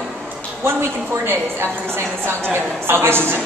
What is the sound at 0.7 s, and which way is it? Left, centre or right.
Speech, right.